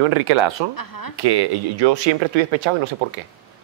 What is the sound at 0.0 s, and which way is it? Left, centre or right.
Speech, right.